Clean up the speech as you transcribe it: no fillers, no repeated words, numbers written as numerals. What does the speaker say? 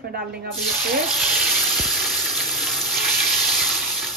इसमें डाल देंगे अब ये पेस्ट।